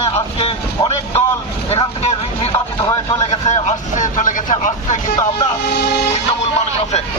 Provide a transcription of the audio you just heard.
আজকে অনেক দল এখান থেকে নির্বাচিত হয়ে চলে গেছে, আসছে, চলে গেছে, আসছে, কিন্তু আমরা ছিন্নমূল মানুষ আছে।